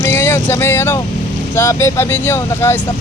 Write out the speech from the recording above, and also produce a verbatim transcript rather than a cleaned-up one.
Kami ngayon sa may ano, sa Fifth Avenue, naka-stop.